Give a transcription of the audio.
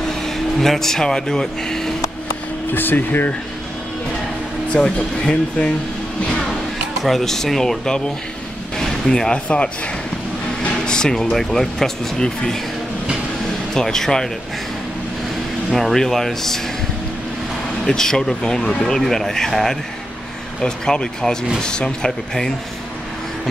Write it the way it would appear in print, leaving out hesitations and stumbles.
And that's how I do it. You see here, it's got like a pin thing for either single or double. And yeah, I thought single leg leg press was goofy until I tried it. And I realized it showed a vulnerability that I had that was probably causing me some type of pain.